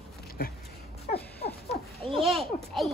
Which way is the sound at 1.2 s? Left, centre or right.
Centre.